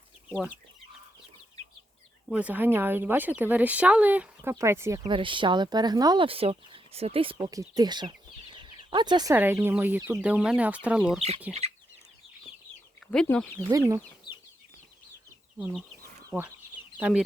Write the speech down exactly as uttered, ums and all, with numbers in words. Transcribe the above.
О. Ось ганяють, бачите, верещали, капець, як верещали. Перегнала все, святий спокій, тиша. А це середні мої, тут, де у мене австралорпики. Видно? Видно. Воно. О, там і